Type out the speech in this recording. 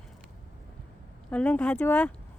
얼른 가져와.